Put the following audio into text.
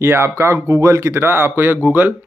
ये आपका गूगल की तरह आपको यह गूगल।